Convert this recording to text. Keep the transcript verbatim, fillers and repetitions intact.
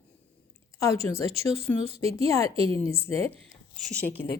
Avucunuzu açıyorsunuz ve diğer elinizle şu şekilde.